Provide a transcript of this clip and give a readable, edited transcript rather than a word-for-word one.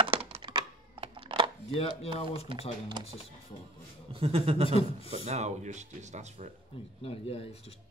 Yeah, I was going to take an system before. But now you're just asked for it. No, yeah, he's just.